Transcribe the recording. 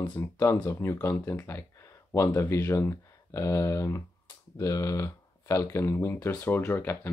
And tons of new content like WandaVision, the Falcon and Winter Soldier, Captain.